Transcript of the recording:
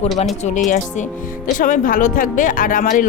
কোরবানি চলেই আসছে। তো সবাই ভালো থাকবে। আর আমার এই